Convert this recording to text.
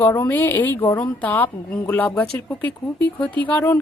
গরমে এই গরম তাপ গোলাপ গাছের পক্ষে খুবই ক্ষতিকারক।